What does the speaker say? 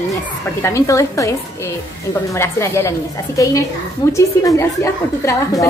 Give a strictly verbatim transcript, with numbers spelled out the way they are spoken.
Niñez, porque también todo esto es eh, en conmemoración al Día de la Niñez. Así que, Inés, muchísimas gracias por tu trabajo.